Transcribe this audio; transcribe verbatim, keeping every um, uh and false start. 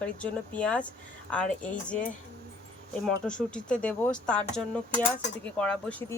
তরকারির জন্য পেঁয়াজ, আর এই যে এই মটরশুঁটিতে দেবো তার জন্য পেঁয়াজ। ওদিকে কড়া বসিয়ে।